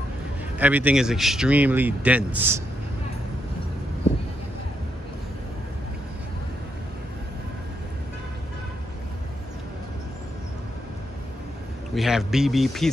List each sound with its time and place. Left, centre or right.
0.6 s speech: centre
11.9 s speech: centre